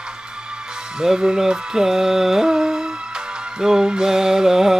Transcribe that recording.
Never enough time, no matter how.